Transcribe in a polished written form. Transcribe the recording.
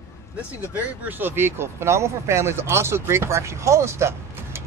This thing's a very versatile vehicle, phenomenal for families, also great for actually hauling stuff.